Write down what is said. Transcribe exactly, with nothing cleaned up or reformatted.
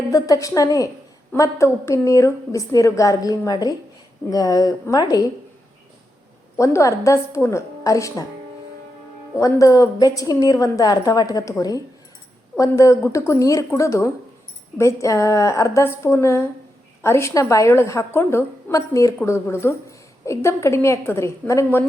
ಎದ್ದ ತಕ್ಷಣವೇ ಮತ್ತು ಉಪ್ಪಿನ ನೀರು, ಬಿಸಿನೀರು ಗಾರ್ಗ್ಲಿಂಗ್ ಮಾಡಿರಿ. ಮಾಡಿ ಒಂದು ಅರ್ಧ ಸ್ಪೂನ್ ಅರಿಶಿನ, ಒಂದು ಬೆಚ್ಚಗಿನ ನೀರು ಒಂದು ಅರ್ಧ ವಾಟ್ಗ ತಗೋರಿ. ಒಂದು ಗುಟುಕು ನೀರು ಕುಡಿದು ಬೆಚ್ ಅರ್ಧ ಸ್ಪೂನ್ ಅರಿಶಿನ ಬಾಯೊಳಗೆ ಹಾಕ್ಕೊಂಡು ಮತ್ತು ನೀರು ಕುಡಿದು ಬಿಡೋದು. ಎಕ್ದಮ್ ಕಡಿಮೆ ಆಗ್ತದೆ ರೀ. ನನಗೆ ಮೊನ್ನೆ.